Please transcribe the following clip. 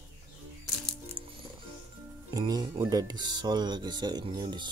Ini udah disol guys ya, ini di.